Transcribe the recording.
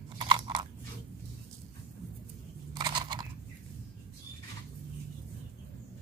(no speech)